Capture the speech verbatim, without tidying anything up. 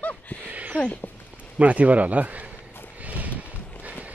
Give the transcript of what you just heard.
खोइ। माथिबाट होला।